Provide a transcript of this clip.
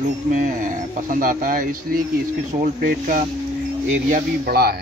Look में पसंद आता है, इसलिए कि इसकी सोल प्लेट का एरिया भी बड़ा है।